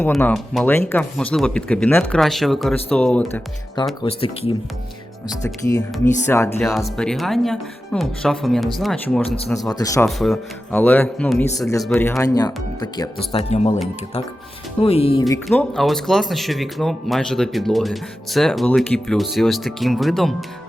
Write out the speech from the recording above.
Вона маленька, можливо, під кабінет краще використовувати. Так, ось такі місця для зберігання. Ну, шафом я не знаю, чи можна це назвати шафою, але, ну, місце для зберігання таке достатньо маленьке, так? Ну і вікно. А ось класно, що вікно майже до підлоги. Це великий плюс. І ось таким видом.